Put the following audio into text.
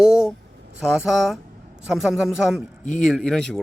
5 4 4 3 3 3 3 2 1 이런 식으로.